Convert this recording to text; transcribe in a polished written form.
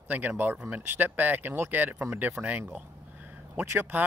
Thinking about it for a minute. Step back and look at it from a different angle. What's your part?